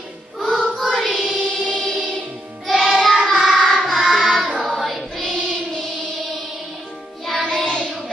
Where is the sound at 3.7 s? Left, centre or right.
Centre.